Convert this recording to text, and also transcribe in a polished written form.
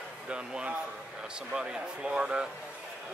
Done one for somebody in Florida.